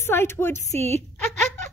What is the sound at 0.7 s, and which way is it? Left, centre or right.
Speech, right.